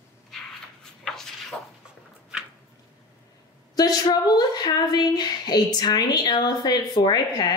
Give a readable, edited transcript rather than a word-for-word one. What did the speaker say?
The trouble with having a tiny elephant for a pet.